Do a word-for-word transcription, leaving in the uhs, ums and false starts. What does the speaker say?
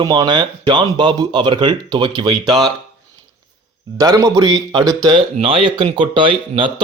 John Babu அவர்கள் துவக்கி வைத்தார். தருமபுரி அடுத்த நாயக்கன் கொட்டாய் நத்த.